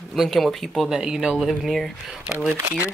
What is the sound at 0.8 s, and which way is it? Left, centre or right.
Speech, centre.